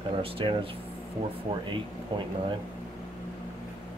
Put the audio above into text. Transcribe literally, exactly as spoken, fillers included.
And our standard's four four eight point nine.